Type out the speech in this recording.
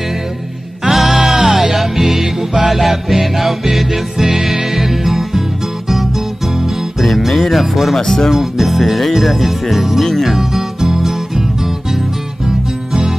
Ai, amigo, vale a pena obedecer. Primeira formação de Ferreira e Ferreirinha.